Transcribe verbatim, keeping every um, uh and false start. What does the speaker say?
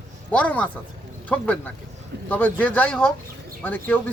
বড় মাছ আছে, ঠকবেন না কেউ। তবে যে যাই হোক, মানে কেউ।